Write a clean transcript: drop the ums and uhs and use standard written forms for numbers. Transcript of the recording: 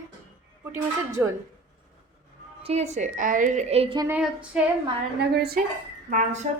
পুঁটি মাছের ঝোল, ঠিক আছে। আর এইখানে হচ্ছে মা রান্না করেছে মাংস।